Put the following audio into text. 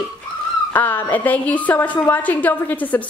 And thank you so much for watching. Don't forget to subscribe.